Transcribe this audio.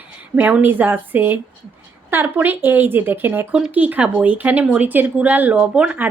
Mayonnaise আছে। তারপরে এই যে দেখেন এখন কি খাবো, এখানে মরিচের গুঁড়া, লবণ আর